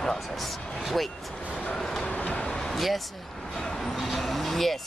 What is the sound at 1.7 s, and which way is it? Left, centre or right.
Train, centre.